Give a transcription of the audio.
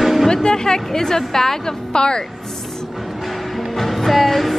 What the heck is a bag of farts? It says